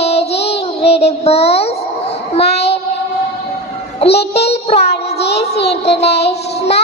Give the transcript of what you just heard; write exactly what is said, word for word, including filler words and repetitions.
G Incredibles, my Little Prodigies International.